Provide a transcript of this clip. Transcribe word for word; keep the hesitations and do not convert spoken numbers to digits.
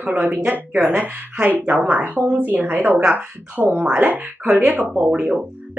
佢裏邊一樣咧係有埋胸墊喺度㗎，同埋咧佢呢一個布料。